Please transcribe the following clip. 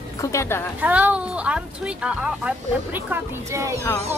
Together. Hello, I'm Africa BJ.